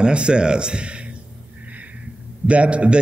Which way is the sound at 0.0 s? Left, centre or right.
Right.